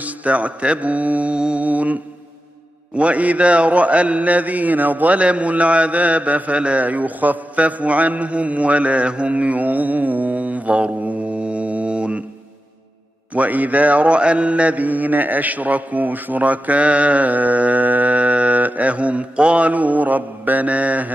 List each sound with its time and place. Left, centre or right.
0.0 s mantra: right
3.0 s mantra: right
13.3 s mantra: right